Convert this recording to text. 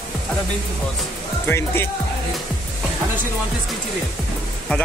هذا 20 boss. 20. هذا شيل one piece 20 ريال. هذا.